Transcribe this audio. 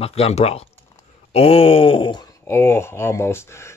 Bakugan Brawl. Oh, almost.